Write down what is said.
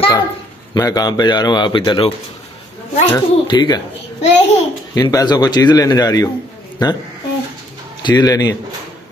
मैं काम पे जा रहा हूँ, आप इधर रहो। हाँ? ठीक है, इन पैसों को चीज लेने जा रही हो? हाँ? चीज लेनी है।